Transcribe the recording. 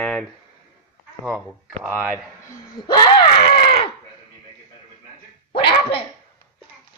And oh God. Ah! What happened?